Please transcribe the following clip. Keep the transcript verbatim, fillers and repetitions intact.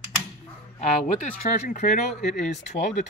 Uh, with this charging cradle, it is twelve to